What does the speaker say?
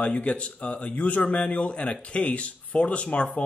You get a user manual and a case for the smartphone.